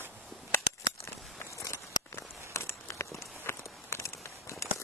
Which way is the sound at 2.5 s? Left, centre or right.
Left.